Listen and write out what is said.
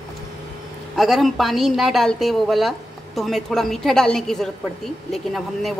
अगर हम पानी ना डालते वो वाला तो हमें थोड़ा मीठा डालने की ज़रूरत पड़ती, लेकिन अब हमने।